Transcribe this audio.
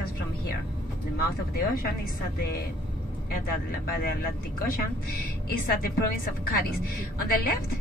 From here, the mouth of the ocean is by the Atlantic Ocean, is at the province of Cádiz. On the left.